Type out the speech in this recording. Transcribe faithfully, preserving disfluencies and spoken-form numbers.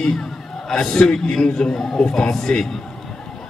À ceux qui nous ont offensés.